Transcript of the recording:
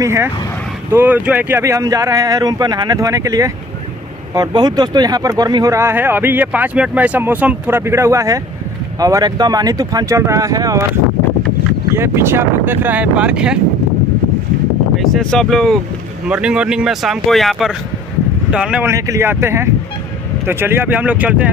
है। तो जो है कि अभी हम जा रहे हैं रूम पर नहाने धोने के लिए और बहुत दोस्तों यहाँ पर गर्मी हो रहा है। अभी ये 5 मिनट में ऐसा मौसम थोड़ा बिगड़ा हुआ है और एकदम आंधी तूफान चल रहा है। और ये पीछे आप लोग देख रहे हैं पार्क है। ऐसे सब लोग मॉर्निंग वॉर्निंग में शाम को यहाँ पर टहलने वहलने के लिए आते हैं। तो चलिए अभी हम लोग चलते हैं।